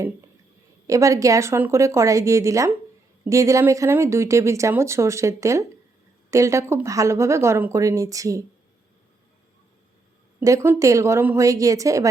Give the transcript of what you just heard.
এবার gas on করে কড়াই দিয়ে দিলাম। দিয়ে দিলাম এখানে আমি 2 টেবিল চামচ সর্ষের তেল। তেলটা খুব ভালোভাবে গরম করে নিচ্ছি। দেখুন তেল গরম হয়ে গিয়েছে। এবার